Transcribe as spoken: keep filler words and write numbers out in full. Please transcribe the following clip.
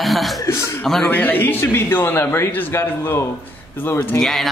I'm gonna go over here like. He should be doing that, bro. He just got his little, his little retainer. Yeah, and